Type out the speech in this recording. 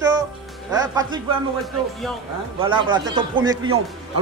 Hein, Patrick, voilà mon resto. Hein, voilà, voilà, c'est ton premier client.